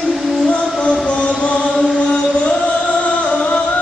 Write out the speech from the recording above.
وخفض الوباء.